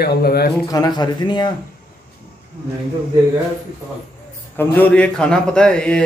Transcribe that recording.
All the best. वो खाना खा रही थी नहीं यहाँ? नहीं तो देख रहा है। कमजोर। ये खाना पता है ये।